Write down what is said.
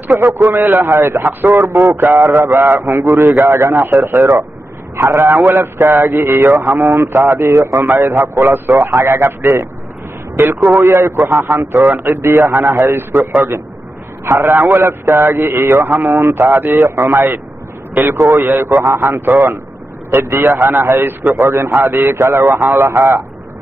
Ku xukumi lahayd xaqsoor buu kaa rabaa, hungurigaagana xirxiro. Xarraan walafkaagii iyo hamuuntaadii xumayd ha kula soo xagagafdhiin. Ilkuhu yay ku xaxantoon, ciddiyahana ha isku xogin. Xarraan walafkaagii iyo hamuuntaadii xumayd ilkuhu yay ku xaxantoon, ciddiyahana ha isku xogin. Xadii kale waxaan lahaa.